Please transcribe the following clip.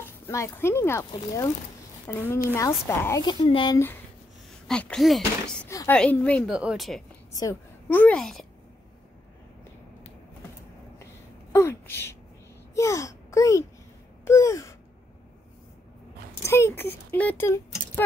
My cleaning out video and a Minnie Mouse bag, and then my clothes are in rainbow order. So red, orange, yellow, green, blue, take little.